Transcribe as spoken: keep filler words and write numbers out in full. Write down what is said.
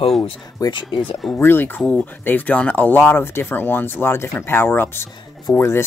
Pose, which is really cool. They've done a lot of different ones, a lot of different power-ups for this.